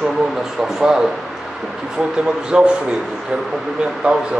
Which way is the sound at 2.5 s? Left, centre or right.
Centre.